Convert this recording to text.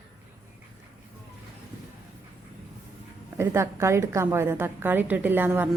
ഒരു തക്കാളി എടുക്കാൻ പോയത്, തക്കാളി ഇട്ടിട്ടില്ല എന്ന് പറഞ്ഞു.